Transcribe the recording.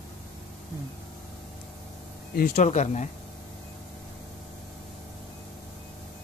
Install करना है।